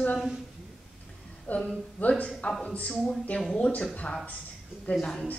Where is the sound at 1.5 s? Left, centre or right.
Left.